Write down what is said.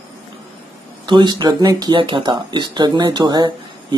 तो इस ड्रग ने किया क्या था? इस ड्रग ने जो है